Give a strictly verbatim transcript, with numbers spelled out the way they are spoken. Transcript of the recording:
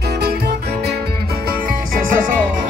Eso, eso, eso.